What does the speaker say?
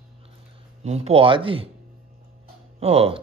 Não pode. Ó,